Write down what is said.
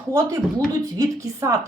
Сходи будуть відкисати.